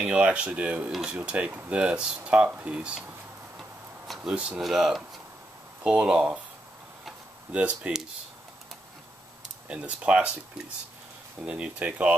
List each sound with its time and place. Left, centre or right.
0.0 s speech: centre
4.1 s speech: centre
7.5 s speech: centre
9.7 s speech: centre
11.4 s speech: centre